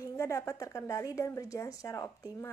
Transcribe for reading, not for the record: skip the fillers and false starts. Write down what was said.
Sehingga dapat terkendali dan berjalan secara optimal.